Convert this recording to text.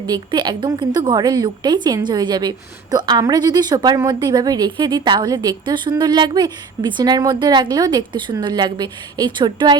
দেখতে একদম কিন্তু ঘরের লুকটাই চেঞ্জ হয়ে যাবে। তো আমরা যদি সোফার মধ্যে এইভাবে রেখে দিই তাহলে দেখতেও সুন্দর লাগবে, বিছানার মধ্যে রাখলেও দেখতে সুন্দর লাগবে। এই ছোট্ট।